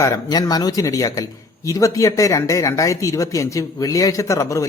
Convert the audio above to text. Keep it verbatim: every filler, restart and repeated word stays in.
നമസ്കാരം, ഞാൻ മനോജ് നെടിയാക്കൽ. ഇരുപത്തിയെട്ട് രണ്ട് രണ്ടായിരത്തി ഇരുപത്തിയഞ്ച് വെള്ളിയാഴ്ചത്തെ റബ്ബർ.